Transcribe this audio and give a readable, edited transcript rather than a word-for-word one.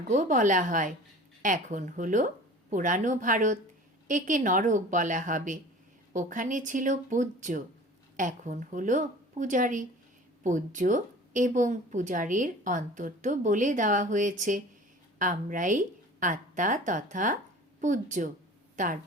বলা হয়। এখন হলো পুরানো ভারত, একে নরক বলা হবে। ওখানে ছিল পূজ্য, এখন হলো পূজারী। পূজ্য এবং পূজারীর অন্তর তো বলে দেওয়া হয়েছে। আমরাই আত্মা তথা পূজ্য। তার।